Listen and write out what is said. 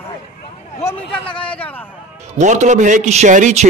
वो मीटर लगाया जा रहा है। गौरतलब है कि शहरी क्षेत्र।